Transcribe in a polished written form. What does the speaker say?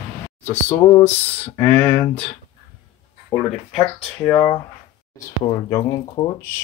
The sauce and already packed here. It's for Younghoon coach.